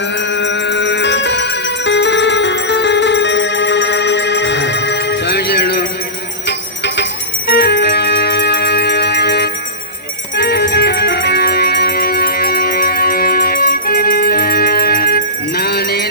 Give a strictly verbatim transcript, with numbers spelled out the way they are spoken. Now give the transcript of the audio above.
ಸ್ವಾಮೀಜಿ ಹೇಳು. ನಾನೇ.